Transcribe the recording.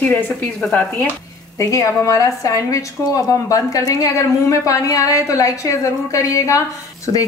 Recipes बताती हैं। देखिए अब हमारा सैंडविच को अब हम बंद कर देंगे। अगर मुंह में पानी आ रहा है तो लाइक शेयर ज़रूर करिएगा। सो देखिए।